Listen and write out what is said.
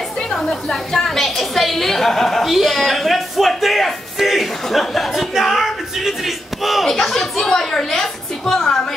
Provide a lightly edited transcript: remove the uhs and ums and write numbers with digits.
Dans notre local. Mais essaye-les. Puis, J'aimerais te fouetter, asti! Tu en as un, mais tu l'utilises pas! Mais quand je te dis wireless, c'est pas dans la main.